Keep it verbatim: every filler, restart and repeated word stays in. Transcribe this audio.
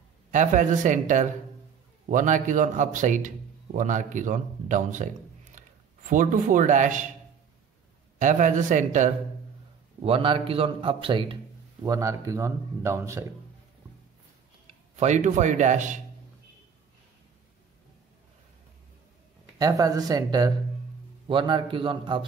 F as a center, one arc is on up side, one arc is on down side. four to four dash, F as a center, one arc is on up side, one arc is on down side. five to five dash, F as a center, one arc is on up.